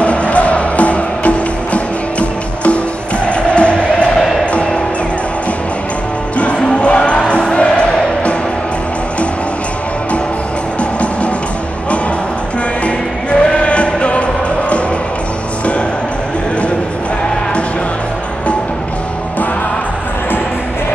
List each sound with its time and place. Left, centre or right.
0.0 s music: left
6.3 s music: left
10.8 s music: left
12.8 s music: left